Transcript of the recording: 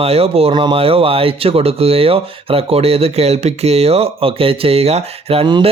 പൂർണ്ണമായോ വായിച്ചു കൊടുക്കുകയോ റെക്കോർഡ് ചെയ്ത് കേൾപ്പിക്കുകയോ ഒക്കെ ചെയ്യുക. രണ്ട്.